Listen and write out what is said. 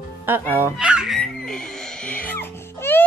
Uh-oh.